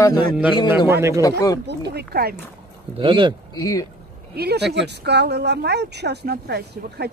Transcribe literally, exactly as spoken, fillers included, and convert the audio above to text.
Нормальный грунт. Такой бутовый камень. Да, да. И, и Или же вот скалы ломают сейчас на трассе. Вот.